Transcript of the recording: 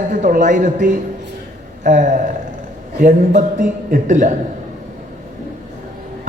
1988-ലാണ്.